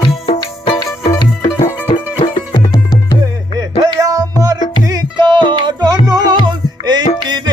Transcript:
হে আমার চিতার অনল, এই।